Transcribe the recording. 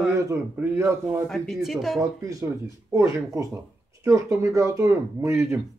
Советуем. Приятного аппетита. Подписывайтесь. Очень вкусно. Все, что мы готовим, мы едим.